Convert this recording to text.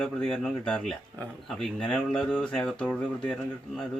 പ്രതികരണം കിട്ടാറില്ല. അപ്പോൾ ഇങ്ങനെയുള്ളൊരു സ്നേഹത്തോടുകൂടി പ്രതികരണം കിട്ടുന്ന ഒരു